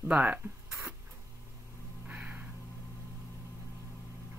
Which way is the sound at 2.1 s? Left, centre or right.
Right.